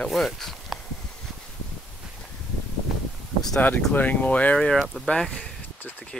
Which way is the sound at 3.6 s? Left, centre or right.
Left.